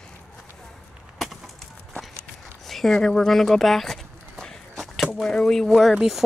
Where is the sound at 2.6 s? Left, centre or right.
Centre.